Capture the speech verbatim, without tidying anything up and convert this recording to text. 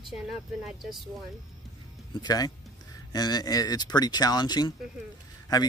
Chin up, and I just won. Okay. And it's pretty challenging. Mm-hmm. Have you